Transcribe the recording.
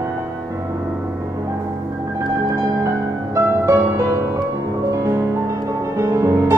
(no speech)